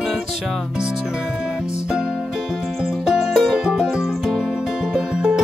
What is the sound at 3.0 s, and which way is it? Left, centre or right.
Music, centre.